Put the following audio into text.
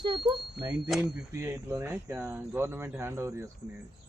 1958లోనే government hand over చేసుకునేది.